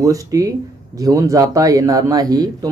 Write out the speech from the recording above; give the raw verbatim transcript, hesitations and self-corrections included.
गोष्टी घेऊन जाता येणार नाही.